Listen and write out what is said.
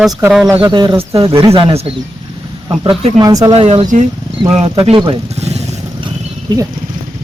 प्रवास करावा लागत आहे रस्त्या घरी जाण्यासाठी आणि प्रत्येक माणसाला याची तकलीफ आहे. ठीक आहे.